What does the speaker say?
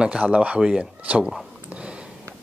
Ka hadlaa waxa weeyaan isaguna.